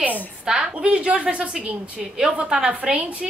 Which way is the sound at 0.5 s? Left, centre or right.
Centre.